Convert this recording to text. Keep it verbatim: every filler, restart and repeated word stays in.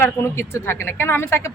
কোনো কিচ্ছু থাকে না। কেন আমি তাকে।